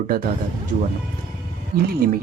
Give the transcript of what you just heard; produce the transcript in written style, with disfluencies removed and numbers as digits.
ದೊಡ್ಡದಾದ ಜೂವನ್ನು. ಇಲ್ಲಿ ನಿಮಗೆ.